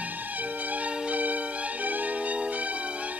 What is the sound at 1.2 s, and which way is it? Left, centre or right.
Music, right.